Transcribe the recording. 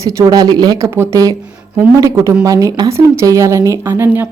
చూడాలి, లేకపోతే ఉమ్మడి కుటుంబాన్ని నాశనం చేయాలని అనన్య.